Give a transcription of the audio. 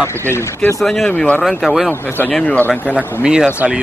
Pequeño. ¿Qué extraño de mi Barranca? Bueno, extraño de mi Barranca la comida, salir.